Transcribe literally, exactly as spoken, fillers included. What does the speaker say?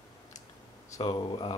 So um,